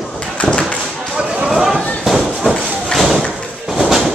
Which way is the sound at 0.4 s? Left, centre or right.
Left.